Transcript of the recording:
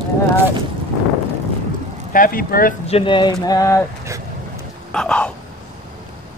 Matt. Happy birthday, Janae, Matt. Uh-oh.